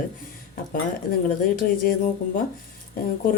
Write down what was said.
അപ്പോൾ നിങ്ങളിത് ട്രൈ ചെയ്ത് നോക്കുമ്പോൾ കുറേ.